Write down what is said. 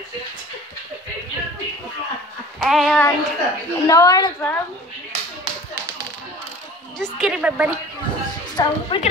And Northern. Just kidding, my buddy. So we're gonna.